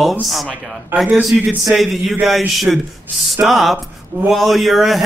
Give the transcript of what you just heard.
Oh my god. I guess you could say that you guys should stop while you're ahead.